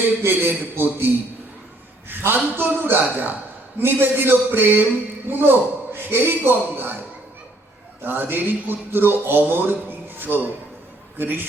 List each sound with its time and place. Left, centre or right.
0.3 s speech: right
8.0 s speech: right